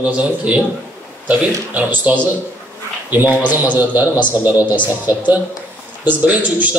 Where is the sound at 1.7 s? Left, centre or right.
Right.